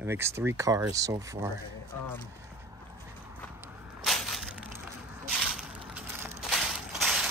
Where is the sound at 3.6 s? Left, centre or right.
Centre.